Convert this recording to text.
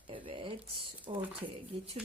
Evet, ortaya getiriyorum.